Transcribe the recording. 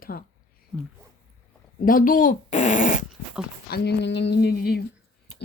다. 응. 나도. 아니.